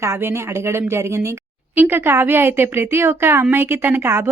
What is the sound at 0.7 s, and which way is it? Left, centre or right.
Speech, right.